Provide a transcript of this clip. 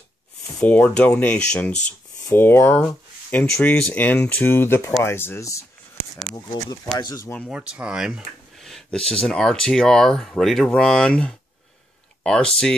4 donations, 4 entries into the prizes. And we'll go over the prizes one more time. This is an RTR, ready to run, RC.